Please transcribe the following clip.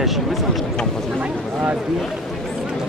Вызовы, чтобы вам позвонили.